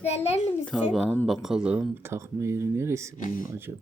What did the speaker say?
Verir misin? Tamam bakalım. Takma yeri neresi bunun acaba?